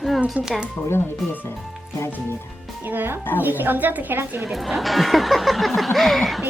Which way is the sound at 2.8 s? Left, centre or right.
Right.